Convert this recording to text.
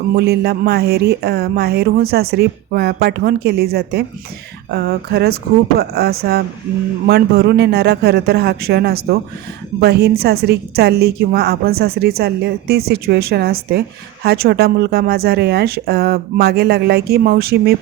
मुलींना माहेरहून सासरी पाठवण केली जाते. खरंच खूप असा मन भरून येणारा खरं तर हा क्षण असतो. बहीण सासरी चालली किंवा आपण सासरी चालले ती सिच्युएशन असते. हा छोटा मुलगा माझा रेयांश मागे लागला की मावशी मी.